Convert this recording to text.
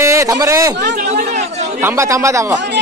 थांबा रे, थांबा थांबा थांबा.